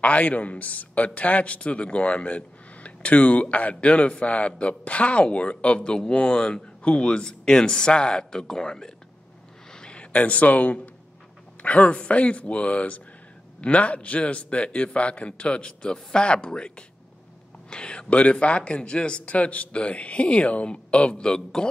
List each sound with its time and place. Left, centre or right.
0.0 s a man's voice: left; by 8.9 s centre
9.7 s a sound: centre
11.6 s a man's voice: left